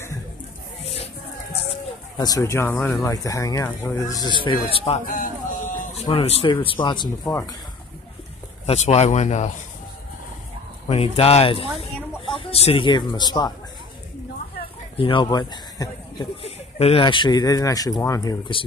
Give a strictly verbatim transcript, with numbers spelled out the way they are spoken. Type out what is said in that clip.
That's where John Lennon liked to hang out. This is his favorite spot. It's one of his favorite spots in the park. That's why when uh, when he died, the city gave him a spot. You know, but they didn't actually they didn't actually want him here because he